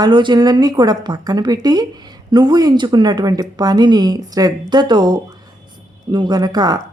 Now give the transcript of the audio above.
ఆలోచనలన్నీ కూడా పక్కన పెట్టి నువ్వు ఎంచుకున్నటువంటి పనిని శ్రద్ధతో నువ్వు గనక.